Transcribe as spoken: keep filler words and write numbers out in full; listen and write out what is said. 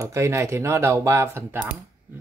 Ở cây này thì nó đầu ba phần tám.